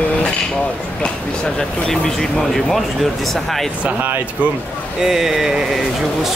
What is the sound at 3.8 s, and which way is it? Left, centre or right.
Speech, right.